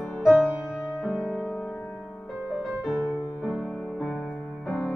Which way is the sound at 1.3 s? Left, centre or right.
Left.